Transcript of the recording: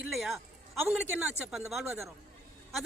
இல்லையா? அவங்களுக்கு என்ன ஆச்சு அப்ப அந்த வாழ்வாதாரம்?